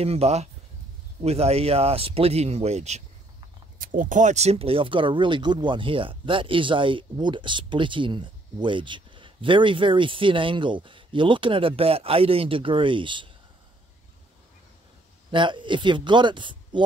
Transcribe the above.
Timber with a splitting wedge? Well, quite simply, I've got a really good one here. That is a wood splitting wedge. Very, very thin angle. You're looking at about 18 degrees. Now, if you've got it